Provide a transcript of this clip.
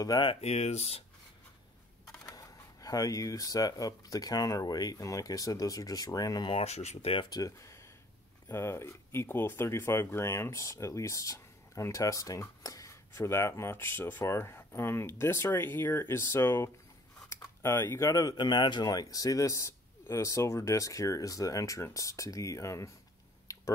That is how you set up the counterweight, and like I said, those are just random washers, but they have to equal 35 grams. At least I'm testing for that much so far. This right here is so you got to imagine, like, see this silver disc here is the entrance to the